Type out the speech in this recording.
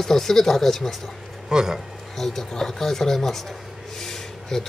スターを全て破壊しますと。はいはい。はい、じゃあこれ破壊されますと。